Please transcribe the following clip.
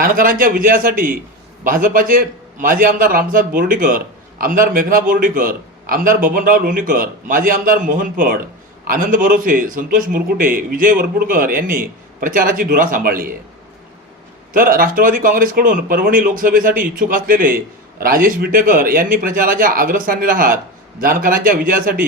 जानकरांच्या विजयासाठी भाजपाचे माजी आमदार रामप्रसाद बोर्डीकर, आमदार मेघना बोर्डीकर, आमदार बबनराव लोणीकर, माजी आमदार मोहन फड, आनंद भरोसे, संतोष मुरकुटे, विजय वरपुडकर यांनी प्रचाराची धुरा सांभाळली आहे. तर राष्ट्रवादी काँग्रेसकडून परभणी लोकसभेसाठी इच्छुक असलेले राजेश विटेकर यांनी प्रचाराच्या अग्रस्थानी राहत जानकरांच्या विजयासाठी.